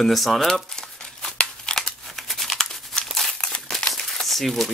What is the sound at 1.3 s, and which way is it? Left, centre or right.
Scissors, centre.